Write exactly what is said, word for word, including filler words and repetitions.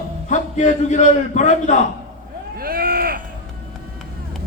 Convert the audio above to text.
함께해 주기를 바랍니다.